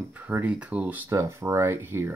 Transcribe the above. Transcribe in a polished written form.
Pretty cool stuff right here.